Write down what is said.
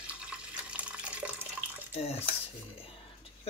ऐसे, ठीक है।